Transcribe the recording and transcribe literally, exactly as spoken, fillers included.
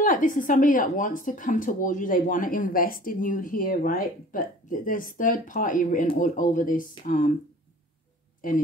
Like this is somebody that wants to come towards you. They want to invest in you here, right? But th- there's third party written all over this um energy.